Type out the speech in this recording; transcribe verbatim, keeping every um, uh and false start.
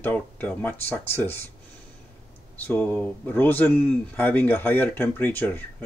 Without uh, much success. So rosin having a higher temperature.